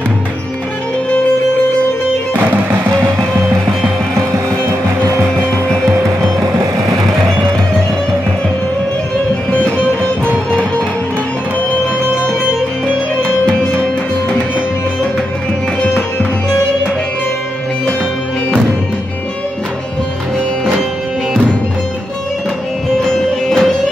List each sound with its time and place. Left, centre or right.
2.3 s music: right
2.9 s music: right
9.5 s music: left
23.0 s music: centre